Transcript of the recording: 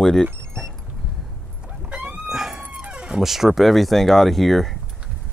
With it. I'm gonna strip everything out of here.